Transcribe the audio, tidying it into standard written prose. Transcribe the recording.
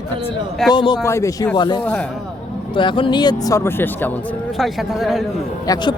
কমও কয়, বেশিও বলে। হ্যাঁ। তো এখন নিয়ে সর্বশেষ কেমন ছিল? 6-7 হাজার হলে দিয়ে। 100।